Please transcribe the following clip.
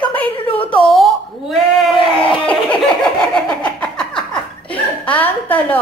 Ka may luto? Wey! Ang tanong.